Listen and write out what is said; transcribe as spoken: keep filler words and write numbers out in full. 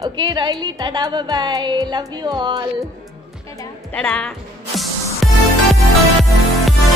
Okay, ରହିଲି, tata, bye, love you all, tata.